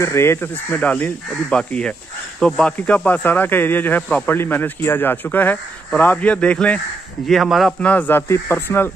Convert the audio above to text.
रेत इसमें डालनी अभी बाकी है। तो बाकी का पासारा का एरिया जो है प्रॉपरली मैनेज किया जा चुका है। और आप ये देख लें, ये हमारा अपना ज़ाती पर्सनल।